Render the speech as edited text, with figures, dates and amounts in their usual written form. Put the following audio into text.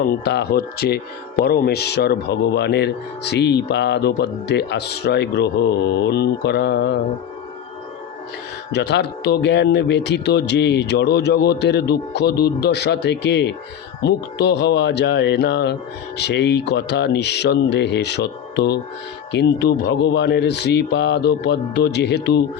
তা হচ্ছে পরমেশ্বর ভগবানের শ্রীপাদপদ্মে আশ্রয় গ্রহণ করা। যথার্থ জ্ঞান ব্যথিত যে জড়জগতের দুঃখ দুর্দশা থেকে মুক্ত হওয়া যায় না, সেই কথা নিঃসন্দেহে সত্য। কিন্তু ভগবানের শ্রীপাদপদ্ম যেহেতু